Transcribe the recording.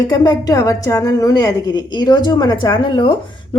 Welcome back to our channel Nune Yadagiri. ఈరోజు మన ఛానల్లో